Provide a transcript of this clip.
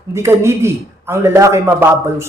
Hindi ka needy. Ang lalaki mababaliw.